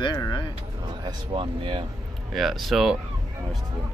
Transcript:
There, right? Oh, S1, yeah. Yeah, so most of them.